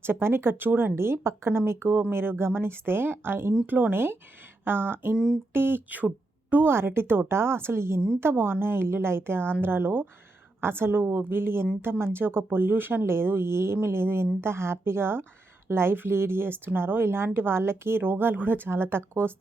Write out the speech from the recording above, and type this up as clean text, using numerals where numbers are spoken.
చెప్పాను. ఇక్కడ చూడండి, పక్కన మీరు గమనిస్తే ఇంట్లోనే ఇంటి చుట్టూ అరటి తోట. అసలు ఎంత బాగున్నాయి ఇల్లులు అయితే ఆంధ్రాలో. అసలు వీళ్ళు ఎంత మంచి, ఒక పొల్యూషన్ లేదు, ఏమీ లేదు, ఎంత హ్యాపీగా లైఫ్ లీడ్ చేస్తున్నారో. ఇలాంటి వాళ్ళకి రోగాలు కూడా చాలా తక్కువ.